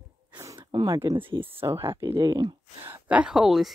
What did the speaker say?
Oh my goodness, he's so happy digging. That hole is